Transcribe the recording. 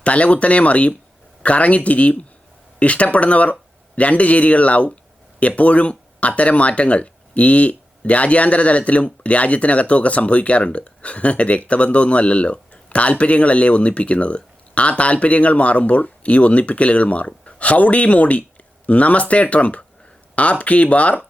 തലകുത്തനെ മറിയും, കറങ്ങിത്തിരിയും, ഇഷ്ടപ്പെടുന്നവർ രണ്ട് ചേരികളിലാവും. എപ്പോഴും അത്തരം മാറ്റങ്ങൾ ഈ രാജ്യാന്തര തലത്തിലും രാജ്യത്തിനകത്തുമൊക്കെ സംഭവിക്കാറുണ്ട്. രക്തബന്ധമൊന്നും അല്ലല്ലോ, താല്പര്യങ്ങളല്ലേ ഒന്നിപ്പിക്കുന്നത്. ആ താല്പര്യങ്ങൾ മാറുമ്പോൾ ഈ ഒന്നിപ്പിക്കലുകൾ മാറും. ഹൗഡി മോഡി, നമസ്തേ ട്രംപ്, ആപ് കി ബാർ.